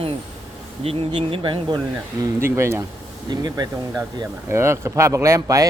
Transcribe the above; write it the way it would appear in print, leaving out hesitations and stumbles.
ยิงขึ้นไปข้างบนเนี่ย ยิงไปหยัง ยิงขึ้นไปตรงดาวเทียมอ่ะ เออ ก็พาบักแรมไป